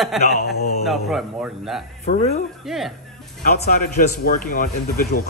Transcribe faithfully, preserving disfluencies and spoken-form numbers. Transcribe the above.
No. No, probably more than that. For real? Yeah. Outside of just working on individual